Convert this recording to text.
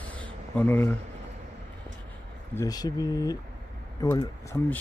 오늘 이제 12월